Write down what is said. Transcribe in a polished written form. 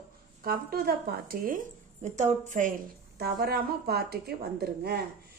Come to the party without fail. தவறாமல் பார்ட்டிக்கு வந்துருங்க.